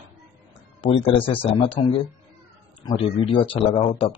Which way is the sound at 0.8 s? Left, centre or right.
Left.